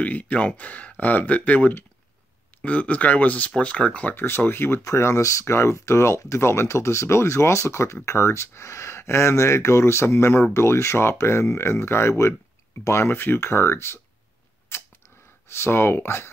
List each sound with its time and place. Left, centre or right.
0.0 s speech: left
4.1 s speech: left
4.8 s speech: left
14.7 s arrow: left
15.4 s speech: left